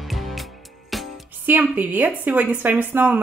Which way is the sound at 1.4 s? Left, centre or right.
Right.